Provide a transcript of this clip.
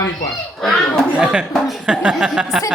પણ.